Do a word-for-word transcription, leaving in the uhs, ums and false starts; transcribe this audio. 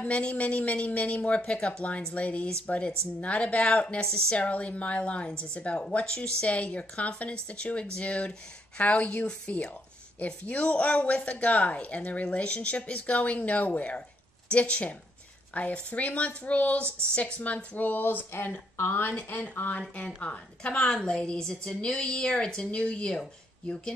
Many, many, many, many more pickup lines, ladies, but it's not about necessarily my lines. It's about what you say, your confidence that you exude, how you feel. If you are with a guy and the relationship is going nowhere, ditch him. I have three-month rules, six-month rules, and on and on and on. Come on, ladies. It's a new year. It's a new you. You can